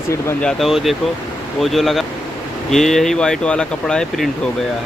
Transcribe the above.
Seat बन जाता है। वो देखो वो जो लगा ये यही वाइट वाला कपड़ा है, प्रिंट हो गया है।